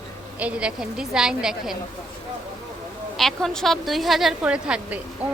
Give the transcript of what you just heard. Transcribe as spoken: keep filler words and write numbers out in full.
এই যে দেখেন ডিজাইন দেখেন, এখন সব দুই হাজার করে থাকবে। ও।